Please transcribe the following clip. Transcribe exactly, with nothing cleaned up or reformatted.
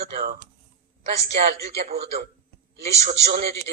D'or. Pascal Dugas-Bourdon. Les chaudes journées du.